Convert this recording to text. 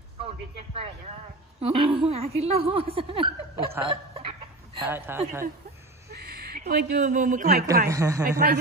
កូនគេចេះស្រែកហើយ អូអាគីឡូ អូថាថាថាថា មើលជួយមើលមើលខ្វាយខ្វាយខ្វាយ។